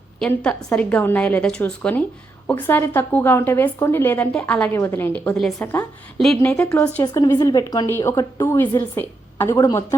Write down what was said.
ఎంత సరిగ్గా ఉన్నాయో లేదా చూసుకొని ఒకసారి తక్కువగా ఉంటే వేసుకోండి, లేదంటే అలాగే వదిలేయండి. వదిలేసాక లిడ్ని అయితే క్లోజ్ చేసుకొని విజిల్ పెట్టుకోండి. ఒక 2 విజిల్సే, అది కూడా మొత్తం.